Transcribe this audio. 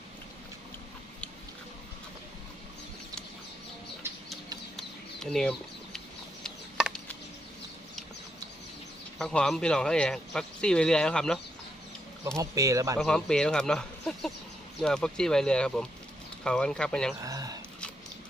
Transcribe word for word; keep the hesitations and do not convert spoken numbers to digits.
อันนี้ ผักหอมพี่น้องเขาเองผักซี่ไปเรื่อยนะครับเนาะ บ่ห้องเปแล้วบ้าน ผักหอมเปรย์นะครับเนาะ เดี๋ยวผักซี่ไปเรื่อยครับผม เขากันครับกันยัง